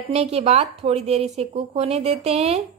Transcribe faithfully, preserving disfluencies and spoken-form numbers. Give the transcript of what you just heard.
पलटने के बाद थोड़ी देर इसे कुक होने देते हैं।